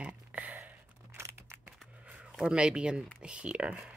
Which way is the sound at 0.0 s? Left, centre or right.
Right.